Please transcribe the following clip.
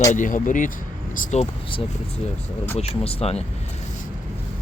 Ззаді габарит, стоп, все працює, все в робочому стані.